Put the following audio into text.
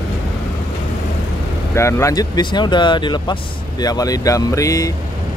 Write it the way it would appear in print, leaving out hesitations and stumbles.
Dan lanjut, bisnya udah dilepas, diawali Damri.